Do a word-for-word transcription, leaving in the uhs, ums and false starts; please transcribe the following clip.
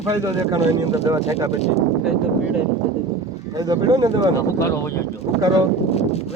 ફાયદો દેખાણો એની અંદર દવા છાંટ્યા પછી? ફાયદો પીડાય. ફાયદો પીડ્યો ને દવાનો? ફુકારો વયો ગયો. ફુકારો.